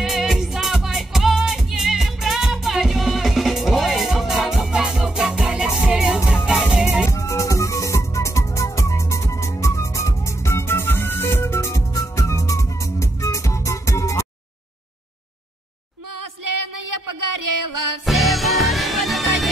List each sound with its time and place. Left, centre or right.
0.0 s music: centre
7.1 s music: left
11.9 s music: left
18.0 s music: centre